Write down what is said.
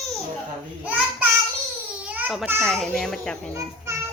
ลอตเตอรี่ เอามาถ่ายให้แน่มาจับให้แน่